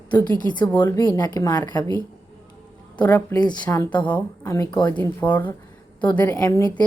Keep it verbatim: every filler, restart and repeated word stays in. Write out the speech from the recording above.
তুই কি কিছু বলবি নাকি মার খাবি? তোরা প্লিজ শান্ত হ, আমি কয়দিন পর তোদের এমনিতে।